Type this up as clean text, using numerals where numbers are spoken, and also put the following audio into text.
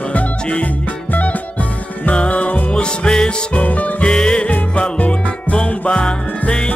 Não os vês com que valor combatem.